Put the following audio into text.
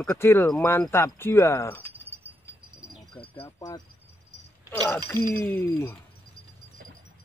Kecil mantap jiwa. Semoga dapat lagi.